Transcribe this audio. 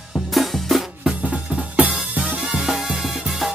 (no speech)